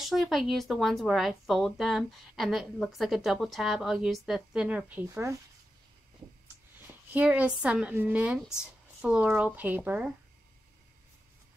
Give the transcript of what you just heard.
Especially if I use the ones where I fold them and it looks like a double tab, I'll use the thinner paper. Here is some mint floral paper.